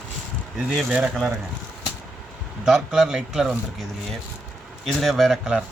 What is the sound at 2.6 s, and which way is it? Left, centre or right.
Speech, centre.